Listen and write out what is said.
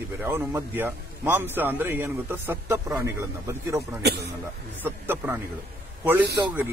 ಬೇರೆ. ಅವನು ಮದ್ಯ. ಮಾಂಸ ಅಂದ್ರೆ ಏನ್ ಗೊತ್ತಾ? ಸತ್ತ ಪ್ರಾಣಿಗಳನ್ನ, ಬದುಕಿರೋ ಪ್ರಾಣಿಗಳನ್ನಲ್ಲ, ಸತ್ತ ಪ್ರಾಣಿಗಳು, ಕೊಳಿತೋಗಿರ್ಲಿ.